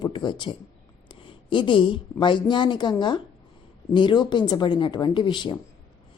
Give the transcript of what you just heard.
పుట్టుకొచ్చాయి. ఇది వైజ్ఞానికంగా నిరూపించబడినటువంటి విషయం.